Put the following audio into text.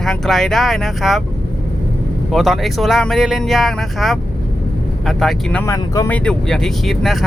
ทางไกลได้นะครับ โปรตอน Exora ไม่ได้เล่นยากนะครับ อัตรากินน้ำมันก็ไม่ดุอย่างที่คิดนะค